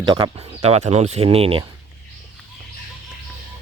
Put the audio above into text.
ดอกครับ แต่ว่าถนนเส้นนี้เนี่ย